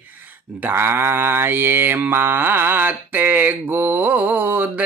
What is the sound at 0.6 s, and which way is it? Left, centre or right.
Mantra, right.